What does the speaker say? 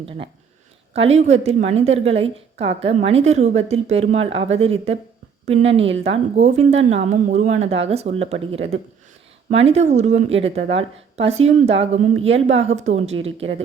கலியுகத்தில் மனிதர்களை காக்க மனித ரூபத்தில் பெருமாள் அவதரித்த பின்னணியில்தான் கோவிந்தா நாமம் உருவானதாக சொல்லப்படுகிறது. மனித உருவம் எடுத்ததால் பசியும் தாகமும் இயல்பாக தோன்றியிருக்கிறது.